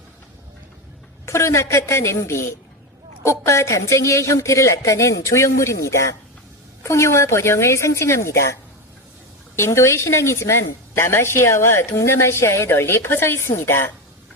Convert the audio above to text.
푸르나카타 냄비, 꽃과 담쟁이의 형태를 나타낸 조형물입니다. 풍요와 번영을 상징합니다. 인도의 신앙이지만 남아시아와 동남아시아에 널리 퍼져 있습니다.